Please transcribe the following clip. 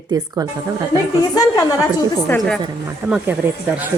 తీసుకోవాలి కదా వ్రతం కోసం. అప్పటికే ఫోన్ చేశారనమాట. మాకు ఎవరైతే దర్శనం.